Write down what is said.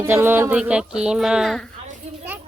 যেমন দুই কাকি মা।